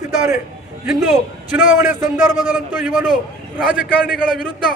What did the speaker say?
ಇದ್ದಾರೆ. ಇನ್ನು ಚುನಾವಣೆ ಸಂದರ್ಭದಲ್ಲಂತೂ ಇವನು ರಾಜಕಾರಣಿಗಳ ವಿರುದ್ಧ.